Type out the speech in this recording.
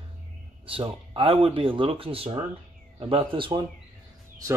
So I would be a little concerned about this one. So.